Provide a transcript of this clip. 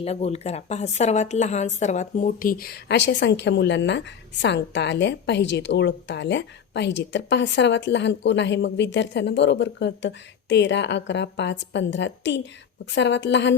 गोल करा. पहा, सर्वात लहान, सर्वात मोठी अशा संख्या मुलांना सांगता आल्या पाहिजेत, ओळखता आल्या पाहिजेत. तर पहा, सर्वात लहान कोण आहे? मग विद्यार्थ्यांना बरोबर कळतं, 13, 11, 5, 15, 3. मग सर्वात लहान.